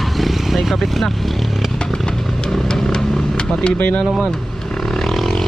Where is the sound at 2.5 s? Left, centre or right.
Centre.